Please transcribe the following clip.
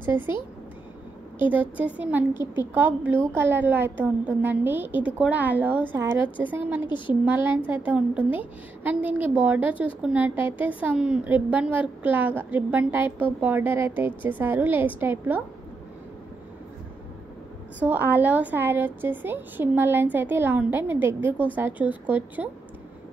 వచ్చేసి ఇది వచ్చేసి మనకి పికాక్ బ్లూ కలర్లో అయితే ఉంటుందండి. ఇది కూడా అలో శారీ వచ్చేసి మనకి షిమ్మర్ లైన్స్ అయితే ఉంటుంది. అండ్ దీనికి బార్డర్ చూసుకున్నట్టయితే some ribbon work లాగా ribbon type border అయితే ఇచ్చేసారు లేస్ టైప్లో. So all over sari వచ్చేసి షిమ్మర్ లైన్స్ అయితే ఇలా ఉంటాయి. మీ దగ్గరకు ఒకసారి చూసుకోవచ్చు.